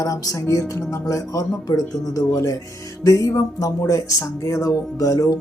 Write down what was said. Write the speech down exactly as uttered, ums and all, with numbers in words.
സങ്കീർത്തനം നമ്മളെ ഓർമ്മപ്പെടുത്തുന്നത് പോലെ ദൈവം നമ്മുടെ സങ്കേതവും ബലവും.